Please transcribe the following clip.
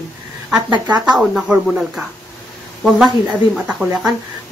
At nagkataon na hormonal ka. Wallahil azim at akuliakan.